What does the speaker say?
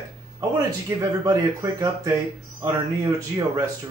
I wanted to give everybody a quick update on our NeoGeo restoration.